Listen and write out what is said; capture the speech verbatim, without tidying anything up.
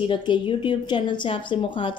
सीरत के YouTube channel से आपसे मुखातिब।